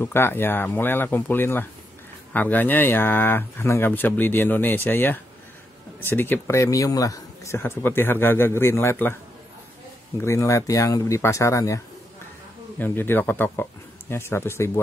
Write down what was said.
Suka ya mulailah kumpulin lah. Harganya ya karena nggak bisa beli di Indonesia ya, sedikit premium lah, seperti harga-harga Greenlight lah, Greenlight yang di pasaran ya, yang di toko-toko ya 100 ribuan.